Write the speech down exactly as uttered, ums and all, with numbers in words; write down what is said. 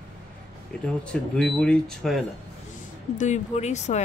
এটা হচ্ছে দুই ভরি ছয় আনা। দুই ভরি ছয়।